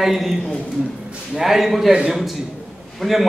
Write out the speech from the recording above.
Iripo, nyaya iripo chaiyo ndeyekuti kune.